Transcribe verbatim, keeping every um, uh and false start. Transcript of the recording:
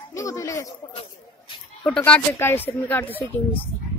Photo काढते काय sir, मी काढतो शूटिंग.